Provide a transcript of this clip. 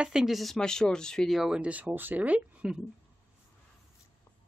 I think this is my shortest video in this whole series.